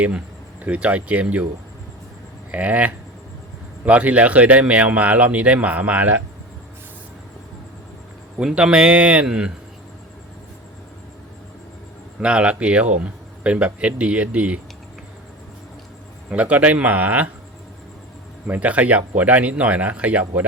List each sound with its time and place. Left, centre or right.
0.6 s speech: centre
2.5 s speech: centre
8.4 s speech: centre
12.2 s speech: centre
16.3 s speech: centre
18.4 s speech: centre